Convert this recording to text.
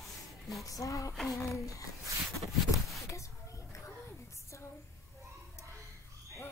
That's that, and I guess I'll be good. So.